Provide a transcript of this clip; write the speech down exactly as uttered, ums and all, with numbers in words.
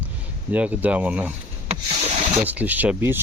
Як де вона? Без кліща більше.